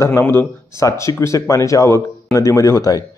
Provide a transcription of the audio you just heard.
धरणामधून 700 cusec पाण्याची आवक नदीमध्ये होत आहे.